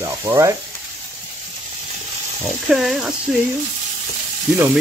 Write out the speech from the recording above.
All right? Okay, I see you. You know me.